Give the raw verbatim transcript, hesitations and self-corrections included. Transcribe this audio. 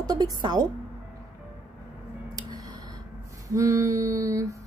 Topic sáu. Uhm.